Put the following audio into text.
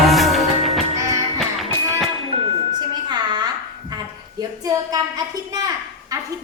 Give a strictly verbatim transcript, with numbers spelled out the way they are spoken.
คืออาหารห้าหมู่ใช่ไหมคะอ่ะเดี๋ยวเจอกันอาทิตย์หน้าอาทิตย์